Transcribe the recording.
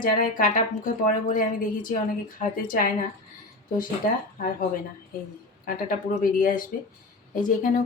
যারা এই কাঁটা মুখে পড়ে বলে আমি দেখেছি অনেকে খেতে চায় না, তো সেটা আর হবে না। এই কাঁটাটা পুরো বেরিয়ে আসবে। এই যে এখানেও।